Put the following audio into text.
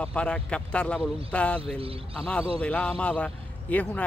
Para captar la voluntad del amado, de la amada, y es una